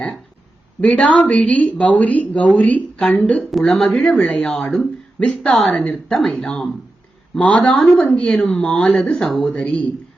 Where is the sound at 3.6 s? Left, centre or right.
Centre.